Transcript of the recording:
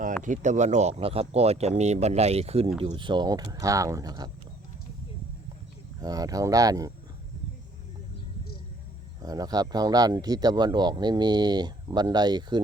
ทิศตะวันออกนะครับ ก็จะมีบันไดขึ้นอยู่สองทางนะครับ ทางด้าน นะครับ ทางด้านทิศตะวันออกนี่มีบันไดขึ้น